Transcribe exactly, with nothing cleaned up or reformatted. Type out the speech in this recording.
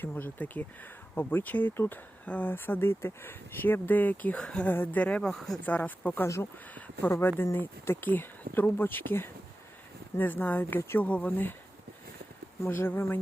Чи може такі обичаї тут е, садити. Ще в деяких е, деревах, зараз покажу, проведені такі трубочки. Не знаю, для чого вони. Може, ви мені.